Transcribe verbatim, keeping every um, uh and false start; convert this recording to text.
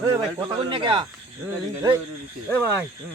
এ ভাই, কথা কই না কে? এ ভাই।